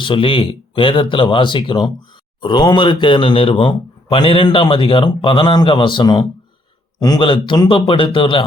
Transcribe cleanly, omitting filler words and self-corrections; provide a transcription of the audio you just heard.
சொல்லி வேதத்தில் வாசிக்கிறோம். ரோமருக்கு நிருபம் 12ஆம் அதிகாரம் 14ஆம் வசனம், உங்களை துன்பப்படுத்துவர்களை.